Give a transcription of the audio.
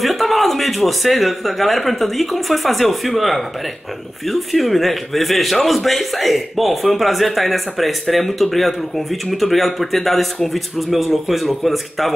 Vi, eu tava lá no meio de vocês, a galera perguntando, e como foi fazer o filme? Ah, mas peraí, eu não fiz o filme, né? Vejamos bem isso aí. Bom, foi um prazer estar aí nessa pré-estreia, muito obrigado pelo convite, muito obrigado por ter dado esse convite pros meus loucões e louconas que estavam